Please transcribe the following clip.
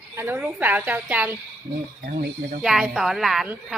อันนู้นลูกสาวเจ้าจัน นี่ทั้งนี้ไม่ต้อง ยายสอนหลานท